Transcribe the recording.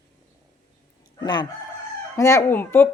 นั่น พอแท้อุ้มปุ๊บ